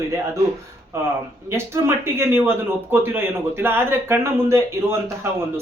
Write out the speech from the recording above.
ಇದೆ. ಅದು ಎಷ್ಟರ ಮಟ್ಟಿಗೆ ನೀವು ಅದನ್ನು ಒಪ್ಕೋತಿರೋ ಏನೋ ಗೊತ್ತಿಲ್ಲ, ಆದರೆ ಕಣ್ಣ ಮುಂದೆ ಇರುವಂತಹ ಒಂದು.